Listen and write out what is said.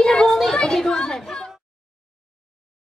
Have only, okay, go ahead.